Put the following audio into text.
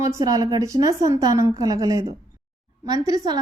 సంవత్సరాలు గడిచినా సంతానం కలగలేదు. మంత్రి సలహా.